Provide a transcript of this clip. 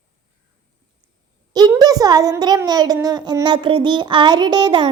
India സ്വാതന്ത്ര്യം നേടുന്നു എന്ന കൃതി ആരുടേതാണ്?